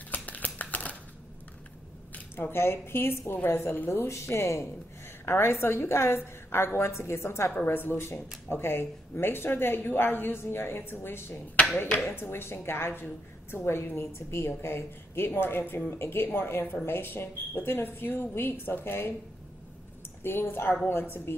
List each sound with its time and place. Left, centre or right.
0.1 s a sound: left
2.1 s a woman's voice: left
20.2 s speech: left